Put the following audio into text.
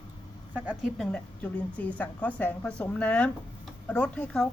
สักอาทิตย์หนึ่งแหละจุลินทรีย์สังเคราะห์แสงผสมน้ำ รดให้เขา